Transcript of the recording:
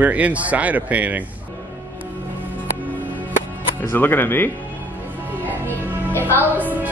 We're inside a painting. Is it looking at me? It follows.